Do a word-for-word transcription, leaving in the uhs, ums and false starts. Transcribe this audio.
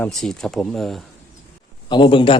ำฉีดครับผมเออ เอามาเบิ่งด้าน